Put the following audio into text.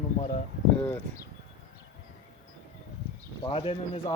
Numara. Evet. Bademimiz.